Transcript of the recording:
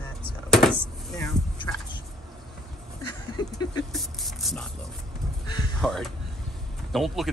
So it's now trash. It's not, though. All right. Don't look at